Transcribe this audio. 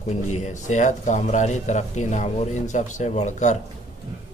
कुंजी है। सेहत, कामरानी, तरक्की, नाम और इन सब से बढ़कर।